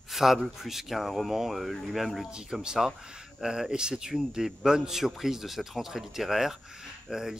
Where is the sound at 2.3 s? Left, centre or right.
Centre.